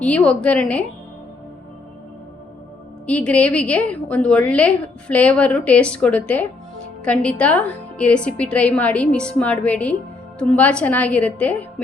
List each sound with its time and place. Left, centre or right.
0.0 s a woman's voice: centre
3.1 s a woman's voice: centre